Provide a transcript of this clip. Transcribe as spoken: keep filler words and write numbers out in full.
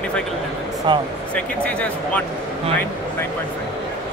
Five kilonewtons. हाँ. Second stage has one, nine, nine point five.